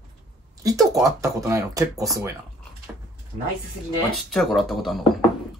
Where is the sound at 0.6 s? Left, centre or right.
Centre.